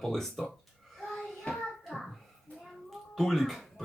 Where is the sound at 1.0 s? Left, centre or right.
Centre.